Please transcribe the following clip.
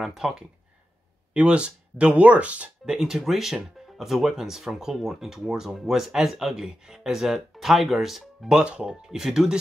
I'm talking. It was the worst. The integration of the weapons from Cold War into Warzone was as ugly as a tiger's butthole. If you do this